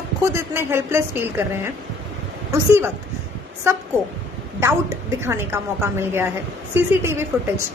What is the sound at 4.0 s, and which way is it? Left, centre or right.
A woman's voice, centre.